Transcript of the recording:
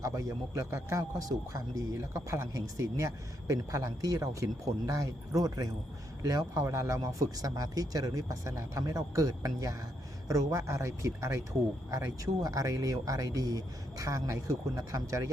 อบายมุขแล้วก็ก้าวเข้าสู่ความดี แล้วก็พลังแห่งศีลเนี่ยเป็นพลังที่เราเห็นผลได้รวดเร็ว แล้วพอเวลาเรามาฝึกสมาธิเจริญวิปัสสนาทำให้เราเกิดปัญญา รู้ว่าอะไรผิดอะไรถูก อะไรชั่วอะไรเลวอะไรดี ทางไหนคือคุณธรรมจริย